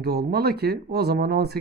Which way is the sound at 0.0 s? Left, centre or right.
Right.